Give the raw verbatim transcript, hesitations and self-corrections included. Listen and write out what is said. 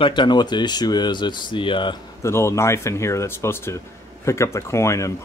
Fact, I know what the issue is. It's the, uh, the little knife in here that's supposed to pick up the coin and